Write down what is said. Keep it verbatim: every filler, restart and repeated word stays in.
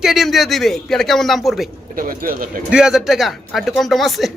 কে ডিম দিয়ে দিবে। পেয়ারটা কেমন দাম পড়বে? এটা ভাই দুই হাজার টাকা। দুই হাজার টাকা। আর একটু কম টম আছে?